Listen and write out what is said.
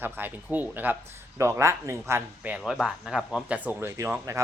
ครับขายเป็นคู่นะครับ ดอกละ 1,800 บาทนะครับ พร้อมจัดส่งเลยพี่น้องนะครับ